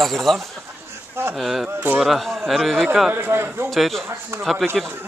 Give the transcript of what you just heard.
Takk fyrir það. Búið að vera erfið vika, tveir tapleikir.